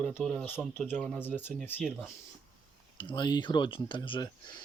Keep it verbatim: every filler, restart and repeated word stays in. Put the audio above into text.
Prokuratura, sąd to działa na zlecenie firm, a ich rodzin, także.